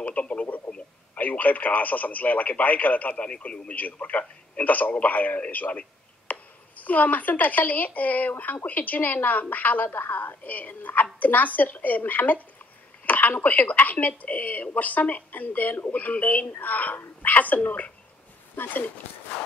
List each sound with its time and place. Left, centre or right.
0.0 s radio: left
1.1 s speech: left